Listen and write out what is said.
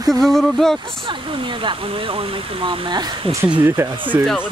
Look at the little ducks. Let's not go near that one. We don't want to make the mom mad. Yeah, seriously. We've dealt with